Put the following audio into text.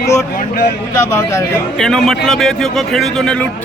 ઊંચા ભાવ ચાલે છે. એનો મતલબ એ થયો કે ખેડૂતોને લૂંટ.